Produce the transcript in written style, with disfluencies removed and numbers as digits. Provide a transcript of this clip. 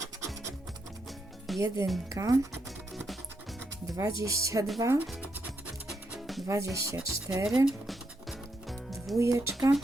Jedynka, 22, 24, dwójeczka.